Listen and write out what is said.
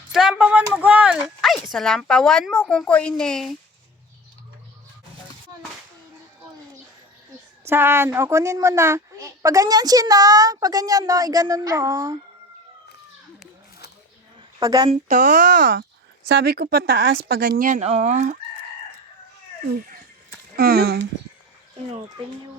Salampawan mo, Gol. Ay, salampawan mo kung ko ini. Saan? O, kunin mo na. Pag ganyan siya na. Pag ganyan, no. Iganon mo, oh. Pag ganito. Sabi ko pataas, pag ganyan, oh. Inopen yung.